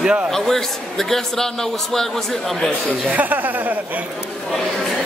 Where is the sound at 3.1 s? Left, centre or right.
Right.